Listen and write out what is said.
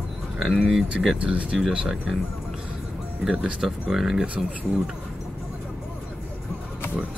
I need to get to the studio so I can get this stuff going and get some food. But